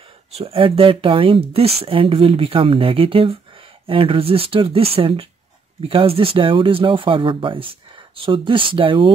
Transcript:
So at that time this end will become negative and resistor this end, because this diode is now forward bias. So this diode